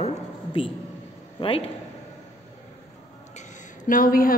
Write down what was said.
B, right? Now we have